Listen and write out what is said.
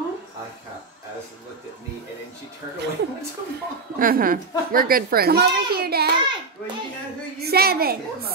I count. Addison looked at me and then she turned away and went to Mom. Uh-huh. We're good friends. Come over here, Dad. Well, you know who you 7.